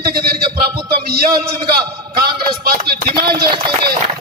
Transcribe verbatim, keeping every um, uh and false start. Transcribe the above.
ఇంటికి తిరిగి ప్రభుత్వం ఇవ్వాల్సిందిగా కాంగ్రెస్ పార్టీ డిమాండ్ చేస్తుంది.